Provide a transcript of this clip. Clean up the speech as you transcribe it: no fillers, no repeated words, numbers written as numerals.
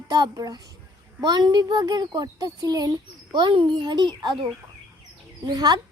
দাবরাস। বন বিভাগের কর্তা ছিলেন বনবিহারী আদক। নেহাত।